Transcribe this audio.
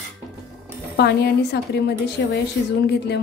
पाणी आणि साखरेमध्ये शेवया शिजवून घेतल्यामुळे.